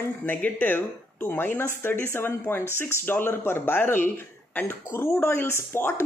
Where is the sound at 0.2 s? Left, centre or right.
Left.